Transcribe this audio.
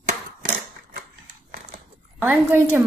Now I'm going to